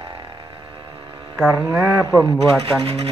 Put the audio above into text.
Karena pembuatan